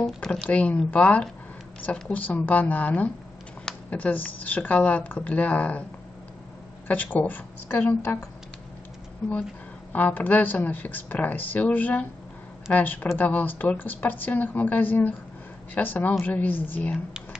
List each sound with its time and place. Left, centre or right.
0.5 s a woman's voice: centre
6.9 s a woman's voice: left
9.9 s a woman's voice: left